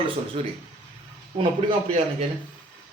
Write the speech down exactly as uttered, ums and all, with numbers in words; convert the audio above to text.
சொல்லு சூரி, உன்னை பிடிக்குமா பிடிக்காதுன்னு கேளு.